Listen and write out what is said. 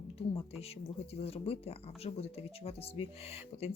Думати, що б ви хотіли зробити, а вже будете відчувати собі потенціал.